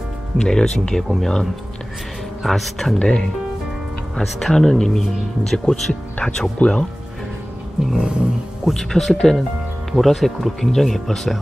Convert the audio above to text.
내려진 게 보면 아스타인데, 아스타는 이미 이제 꽃이 다 졌고요. 꽃이 폈을 때는 보라색으로 굉장히 예뻤어요.